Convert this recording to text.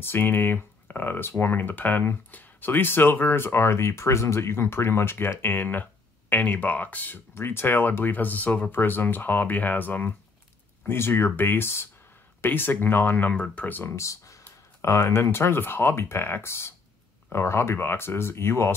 Mancini, this warming in the pen. So these silvers are the Prizms that you can pretty much get in any box. Retail, I believe, has the silver Prizms. Hobby has them. These are your basic non-numbered Prizms. And then in terms of hobby packs or hobby boxes, you also